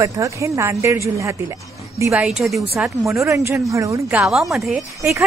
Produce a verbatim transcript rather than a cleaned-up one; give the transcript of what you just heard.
पथक हे नांदेड जिल्ह्यातील आहे. दिवाळीच्या दिवसात मनोरंजन म्हणून गावामध्ये एखाद्या.